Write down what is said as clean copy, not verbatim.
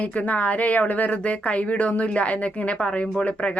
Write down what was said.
സ്നേഹിക്കുന്ന ആരെയും അവള് വെറുതെ കൈവിടുമൊന്നുമില്ല എന്നൊക്കെ ഇങ്ങനെ പറയുമ്പോൾ.